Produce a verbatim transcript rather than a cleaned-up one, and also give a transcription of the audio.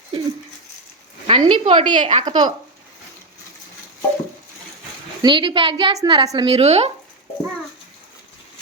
అన్నీ పోటీ అక్కతో. నీట్గా ప్యాక్ చేస్తున్నారు అసలు మీరు.